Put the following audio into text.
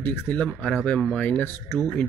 Dx নিলাম, আর হবে -2।